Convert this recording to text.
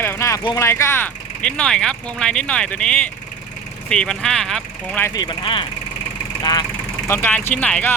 8,500พวงมาลัยก็นิดหน่อยครับพวงมาลัยนิดหน่อยตัวนี้ 4,500ครับพวงมาลัย4,500นะต้องการชิ้นไหนก็